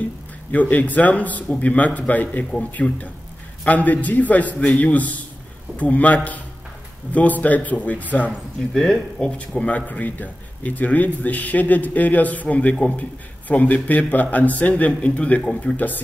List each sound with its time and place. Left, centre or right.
0.5 s a man's voice: centre
8.7 s a man's voice: centre